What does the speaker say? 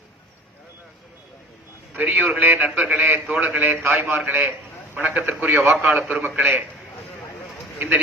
பெரியோர்களே, நண்பர்களே, தோழர்களே, தாய்மார்களே, வணக்கத்திற்குரிய வாக்காளர் பெருமக்களே, இந்த